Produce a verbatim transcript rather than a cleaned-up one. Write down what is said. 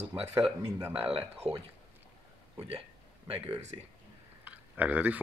Majd fel mindemellett, hogy ugye megőrzi. Eredeti.